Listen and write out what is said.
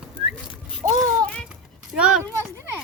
Oo. Yok. Olmaz değil mi?